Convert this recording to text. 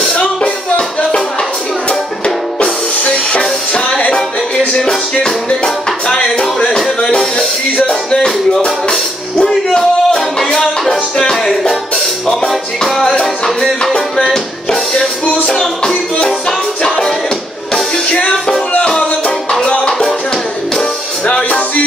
Don't give up the fight. Sick and tired of the ism, schism, they trying go to heaven in Jesus' name, Lord. We know and we understand. Almighty God is a living man. You can fool some people sometime. You can't fool all the people all the time. Now you see.